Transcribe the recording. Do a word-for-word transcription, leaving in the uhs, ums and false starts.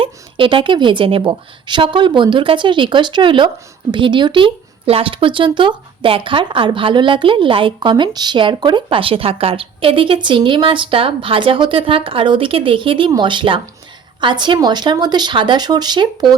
এটাকে ভেজে নেব। সকল বন্ধুর কাছে রিকোয়েস্ট রইল ভিডিওটি লাস্ট পর্যন্ত দেখার, আর ভালো লাগলে like, comment, share করে পাশে থাকার। এদিকে চিংড়ি মাছটা ভাজা হতে থাক, আর ওদিকে দেখিয়ে দিই মশলা আছে। মশলার মধ্যে সাদা সর্ষে।